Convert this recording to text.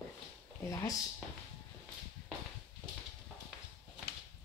Helaas.